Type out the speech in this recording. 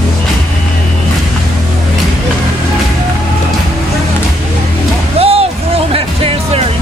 Oh, Jerome had a chance there.